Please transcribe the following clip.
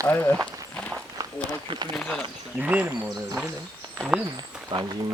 Aynen. Oha, köprü ne güzel yapmışlar. İnmeyelim mi oraya? İnelim. İnelim mi? Bence.